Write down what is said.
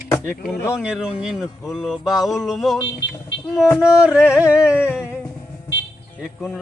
এখন রঙে রঙিন হলো বাউল মন মনরে, এখন।